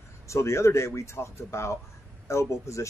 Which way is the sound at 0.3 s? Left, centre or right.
Left.